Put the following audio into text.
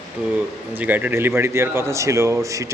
তো যে গাড়িটা ডেলিভারি দেওয়ার কথা ছিল, সিটে।